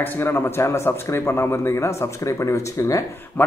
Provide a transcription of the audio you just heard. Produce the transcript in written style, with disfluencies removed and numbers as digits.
நம்ம சேனலை சப்ஸ்கிரைப் பண்ணாமல் இருந்தீங்கன்னா சப்ஸ்கிரைப் பண்ணி வச்சுக்கோங்க.